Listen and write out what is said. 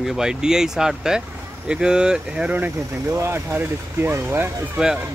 भाई DI 60 है, एक हेरो ने खींचेंगे, वो 18 डिस्क की हेरो है, इस पर।